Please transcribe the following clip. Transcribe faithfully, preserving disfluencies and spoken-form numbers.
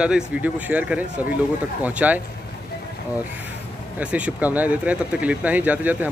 ज़्यादा इस वीडियो को शेयर करें, सभी लोगों तक पहुंचाएं और ऐसे ही शुभकामनाएं देते रहें। तब तक के लिए इतना ही। जाते जाते।